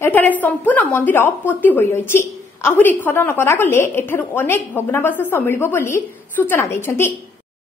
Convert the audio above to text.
ଏଠାରେ ସମ୍ପୂର୍ଣ୍ଣ ମନ୍ଦିର ପୋତି ହୋଇ ରହିଛି। ଆହୁରି ଖନନ କରାଗଲେ ଏଠାରୁ ଅନେକ ଭଗ୍ନାବଶେଷ ମିଳିବ ବୋଲି ସୂଚନା ଦେଇଛନ୍ତି।